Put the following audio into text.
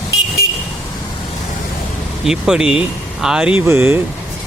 இப்படி அறிவு.